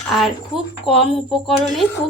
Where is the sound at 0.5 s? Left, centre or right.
Centre.